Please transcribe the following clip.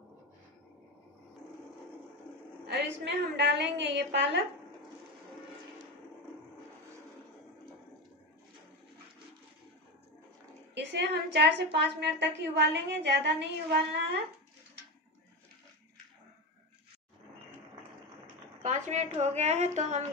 अब इसमें हम डालेंगे ये पालक। इसे हम 4 से 5 मिनट तक ही उबालेंगे, ज़्यादा नहीं उबालना है। 5 मिनट हो गया है तो हम